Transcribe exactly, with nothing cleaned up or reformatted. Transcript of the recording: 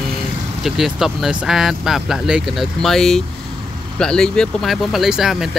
ចង្គៀងស្តុបនៅស្អាតបាទផ្លាកលេខក៏នៅថ្មីផ្លាកលេខវាពុកម៉ែបងផ្លាកលេខស្អាតមែន។